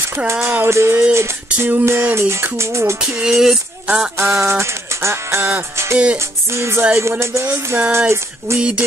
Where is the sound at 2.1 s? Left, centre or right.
Right.